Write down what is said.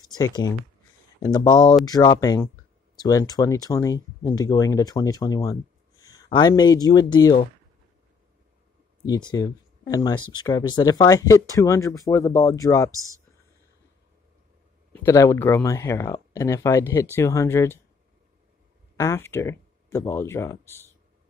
Ticking and the ball dropping to end 2020 and to going into 2021. I made you a deal, YouTube and my subscribers, that if I hit 200 before the ball drops, that I would grow my hair out. And if I'd hit 200 after the ball drops,